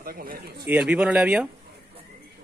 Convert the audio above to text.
¿Y el vivo no le había?